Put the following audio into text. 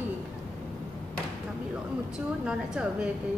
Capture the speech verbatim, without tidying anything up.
Nó bị lỗi một chút, nó đã trở về cái.